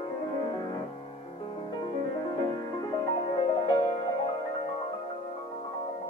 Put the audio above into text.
(no speech)